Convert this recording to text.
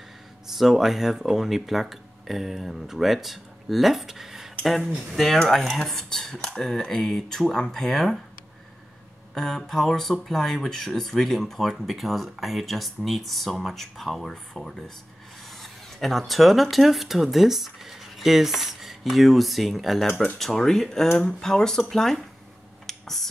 So I have only black and red left, and there I have a 2 ampere power supply, which is really important because I just need so much power for this. An alternative to this is using a laboratory power supply.